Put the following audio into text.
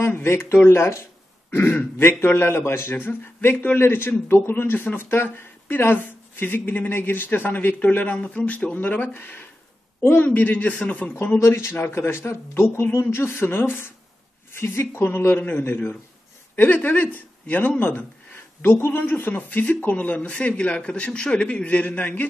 Vektörlerle başlayacaksınız. Vektörler için 9. sınıfta biraz fizik bilimine girişte sana vektörler anlatılmıştı. Onlara bak. 11. sınıfın konuları için arkadaşlar 9. sınıf fizik konularını öneriyorum. Evet, yanılmadın. 9. sınıf fizik konularını sevgili arkadaşım şöyle bir üzerinden geç.